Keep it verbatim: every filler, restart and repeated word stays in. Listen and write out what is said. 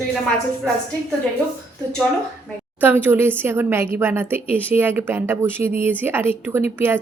এটা মাছের প্লাস্টিক। তো যাই হোক, তো চলো। তো আমি চলে এসেছি এখন ম্যাগি বানাতে। এসেই আগে প্যানটা বসিয়ে দিয়েছি আর একটুখানি পেঁয়াজ।